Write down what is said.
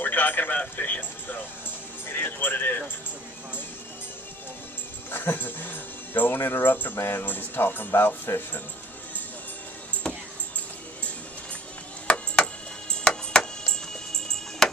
We're talking about fishing, so it is what it is. Don't interrupt a man when he's talking about fishing.